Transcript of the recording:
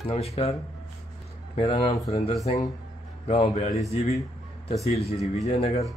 नमस्कार, मेरा नाम सुरेंद्र सिंह, गांव 42 जीबी, तहसील श्री विजयनगर।